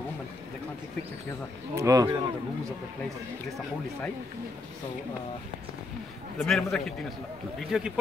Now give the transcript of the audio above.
Woman, they can't take picture together. Oh. The rules of the place, because it's a holy site. So, ल मेरो मात्रै खिचिदिनुहोस् ल video कि।